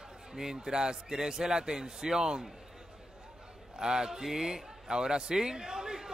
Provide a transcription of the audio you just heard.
Mientras crece la tensión. Aquí, ahora sí.